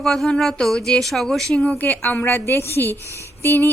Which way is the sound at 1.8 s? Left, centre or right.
Left.